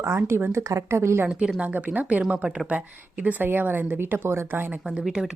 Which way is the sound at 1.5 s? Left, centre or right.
Right.